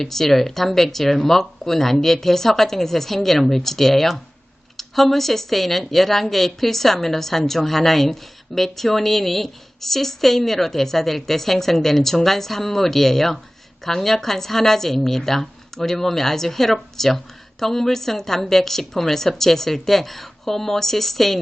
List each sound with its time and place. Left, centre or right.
0.0 s speech: centre